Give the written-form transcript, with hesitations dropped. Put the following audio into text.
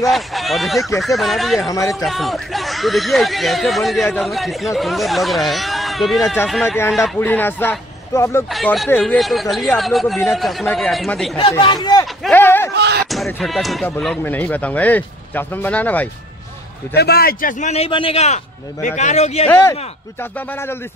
और देखिए कैसे बना दिए हमारे चश्मा। तो देखिए कैसे बन गया चश्मा, कितना सुंदर लग रहा है। तो बिना चश्मा के अंडा पूरी नाश्ता तो आप लोग करते हुए, तो चलिए आप लोग को बिना चश्मा के आत्मा दिखाते हैं। हमारे छोटा छोटा ब्लॉग में नहीं बताऊंगा। ए चश्मा बनाना भाई। ए भाई चश्मा नहीं बनेगा, बेकार हो गया चश्मा। तू चश्मा बना जल्दी।